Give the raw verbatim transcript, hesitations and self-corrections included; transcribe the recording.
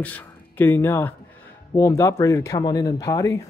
Getting uh, warmed up, ready to come on in and party.